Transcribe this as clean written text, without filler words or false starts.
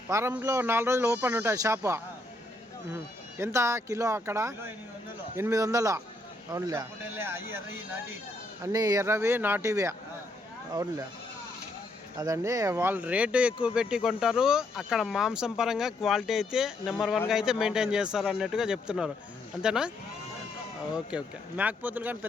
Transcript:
వారంలో 4 రోజులు ఓపెన్ ఉంటుంది షాపు. ఎంత కిలో అక్కడ? 800. అవునులే. అన్నీ ఎర్రవి నాటివి. అవునులే. అదండి, వాళ్ళు రేటు ఎక్కువ పెట్టి కొంటారు. అక్కడ మాంసం పరంగా క్వాలిటీ అయితే నెంబర్ 1గా అయితే మెయింటైన్ చేస్తారు అన్నట్టుగా చెప్తున్నారు. అంతేనా? ఓకే. మేకపోతులు కానీ.